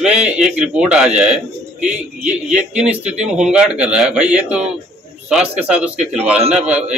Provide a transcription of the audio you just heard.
में एक रिपोर्ट आ जाए कि ये किन स्थिति में होमगार्ड कर रहा है। भाई ये तो स्वास्थ्य के साथ उसके खिलवाड़ है ना।